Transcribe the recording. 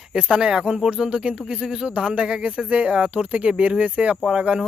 স্থানে এখন পর্যন্ত কিন্তু কিছু কিছু ধান দেখা গেছে যে থোর থেকে বের হয়েছে, পরাগায়ন।